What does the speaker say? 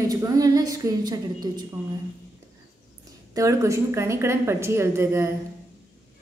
வச்சுக்கோங்க, இல்லை ஸ்க்ரீன்ஷாட் எடுத்து வச்சுக்கோங்க. தேர்ட் கொஷின், கணிக்கடன் பற்றி எழுதுக.